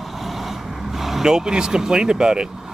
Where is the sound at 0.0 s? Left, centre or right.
Centre.